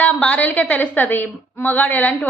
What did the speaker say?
భార్యలకే తెలుస్తుంది మగాడు ఎలాంటి.